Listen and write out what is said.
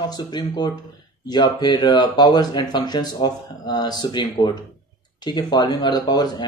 Of Supreme Court या फिर powers and functions of Supreme Court, ठीक है। Following are the powers।